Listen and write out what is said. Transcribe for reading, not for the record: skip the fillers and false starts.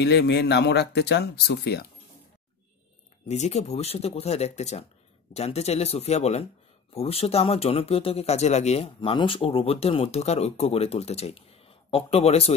মিলে মেয়ের নামও রাখতে চান সুফিয়া। নিজেকে ভবিষ্যতে কোথায় দেখতে চান জানতে চাইলে সুফিয়া বলেন, ভবিষ্যতে আমার জনপ্রিয়তাকে কাজে লাগিয়ে মানুষ ও রোবটদের মধ্যকার ঐক্য গড়ে তুলতে চাই। অক্টোবরে।